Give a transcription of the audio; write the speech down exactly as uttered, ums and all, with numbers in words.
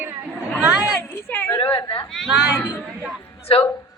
बरोबर ना? सो.